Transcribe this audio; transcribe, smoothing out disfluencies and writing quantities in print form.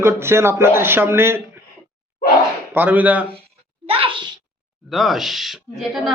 করছেন আপনাদের সামনে পারমিতা দাস। যেটা।